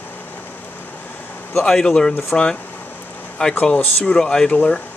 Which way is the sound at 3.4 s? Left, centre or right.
Centre.